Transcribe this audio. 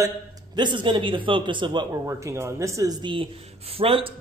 This is going to be the focus of what we're working on. This is the front